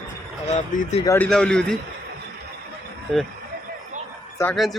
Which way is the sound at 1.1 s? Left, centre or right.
Centre.